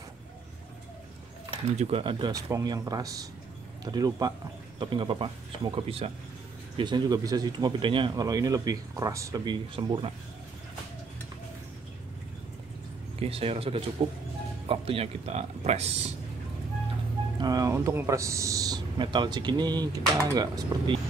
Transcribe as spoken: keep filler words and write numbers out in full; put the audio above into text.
Ini juga ada spong yang keras. Tadi lupa, tapi nggak apa-apa, semoga bisa. Biasanya juga bisa sih, cuma bedanya kalau ini lebih keras, lebih sempurna. Oke, saya rasa udah cukup. Waktunya kita press. Nah, untuk mempres metal jig ini kita nggak seperti.